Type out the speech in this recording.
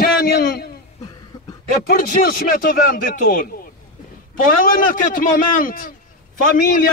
Mirëqenien e përgjithshme të vendit tonë. Po edhe në këtë moment, familja.